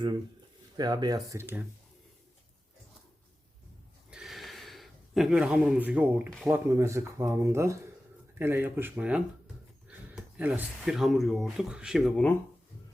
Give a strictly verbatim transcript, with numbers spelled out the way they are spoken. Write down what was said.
Üzüm veya beyaz sirke. Evet, böyle hamurumuzu yoğurduk. Kulak memesi kıvamında ele yapışmayan elastik bir hamur yoğurduk. Şimdi bunu